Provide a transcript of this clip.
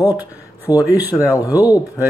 God voor Israël hulp.